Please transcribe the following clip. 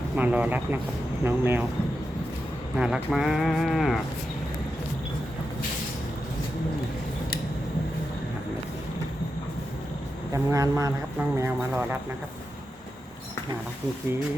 มารอรับนะครับ น้องแมว น่ารักมาก ทำงานมานะครับ น้องแมวมารอรับนะครับ น่ารักจริงๆ